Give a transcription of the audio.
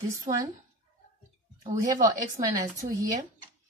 This one, we have our x minus 2 here.